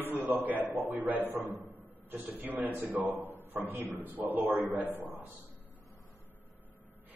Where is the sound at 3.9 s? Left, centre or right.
Right.